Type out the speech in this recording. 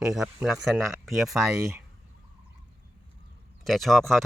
นี่ครับลักษณะเพลี้ยไฟ จะชอบเข้า